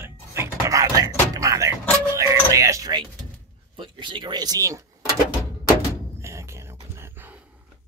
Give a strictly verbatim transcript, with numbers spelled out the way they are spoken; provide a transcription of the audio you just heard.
Come on there. Come on there. There's the ashtray. Put your cigarettes in. I can't open that.